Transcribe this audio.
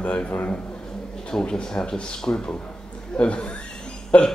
Over and taught us how to scribble. And